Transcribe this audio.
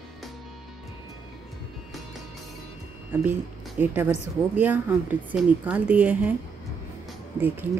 अभी 8 आवर्स हो गया, हम फ्रिज से निकाल दिए हैं। देखेंगे।